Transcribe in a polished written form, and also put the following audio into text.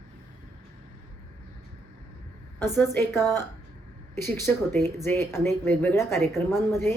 असंच एका शिक्षक होते जे अनेक वेगवेगळ्या कार्यक्रमांमध्ये.